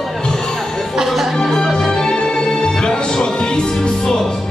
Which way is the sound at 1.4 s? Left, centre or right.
Centre.